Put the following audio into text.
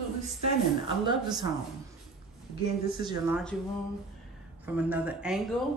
Absolutely stunning. I love this home. Again, this is your laundry room from another angle.